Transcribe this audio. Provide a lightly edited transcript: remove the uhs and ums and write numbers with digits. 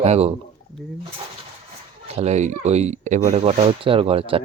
হ্যাঁ গো, তাহলে ওই এবারে কটা হচ্ছে আর ঘরের চারটে।